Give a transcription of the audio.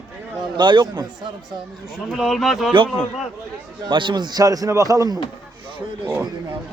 Daha yok mu? Sarımsağımız üşüdü. Olmaz. Yok mu? Başımızın çaresine bakalım mı? Şöyle söyleyeyim abi.